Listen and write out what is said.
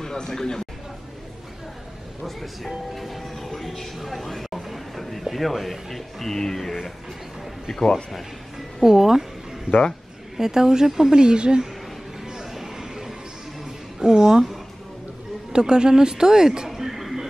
Просто 7. Смотри, белые и классные. О! Да? Это уже поближе. О! Только же оно стоит?